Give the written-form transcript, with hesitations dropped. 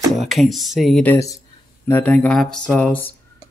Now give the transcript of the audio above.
So I can't see this. Another dango applesauce.